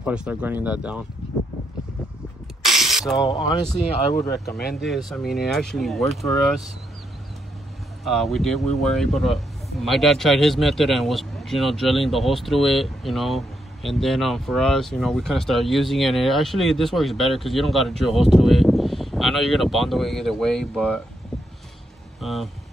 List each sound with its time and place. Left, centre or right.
0.0 s speech: centre
2.6 s spray: centre
3.2 s speech: centre
4.1 s speech: left
4.7 s speech: centre
8.0 s speech: centre
22.2 s speech: centre